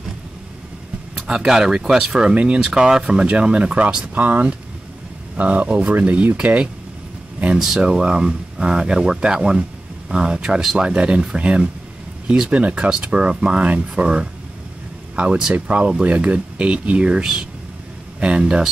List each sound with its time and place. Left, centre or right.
1.1 s speech: centre
7.5 s speech: centre
15.5 s speech: right